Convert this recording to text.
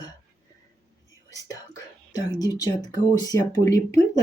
І ось так. Так, дівчатка, ось я поліпила.